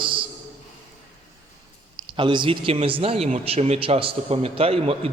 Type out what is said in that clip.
Але звідки ми знаємо, чи ми часто пам'ятаємо і